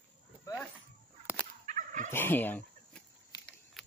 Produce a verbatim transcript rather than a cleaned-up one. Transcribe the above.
Ito yung.